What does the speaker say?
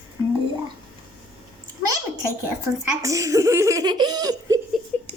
Beni mi çekiyorsun sen?